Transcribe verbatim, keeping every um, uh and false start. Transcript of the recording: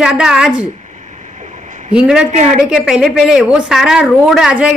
ज्यादा आज हिंगड़त के हड़े के पहले पहले वो सारा रोड आ जाएगा।